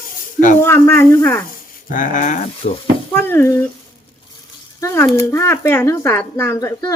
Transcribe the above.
อยู่อ้อมบ้านอยู่ค่ะ ตัว คนทั้งอันท่าแป้งทั้งสาดน้ำคือ